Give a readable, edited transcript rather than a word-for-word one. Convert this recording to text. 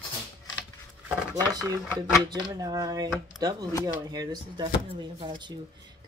Bless you. Could be a Gemini, double Leo in here. This is definitely about you.